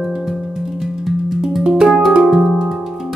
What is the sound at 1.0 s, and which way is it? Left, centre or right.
Music, centre.